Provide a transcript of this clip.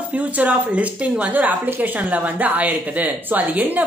Future of listing வந்து ஒரு அப்ளிகேஷன்ல வந்து ஆயிருக்குது. ஸோ அது என்ன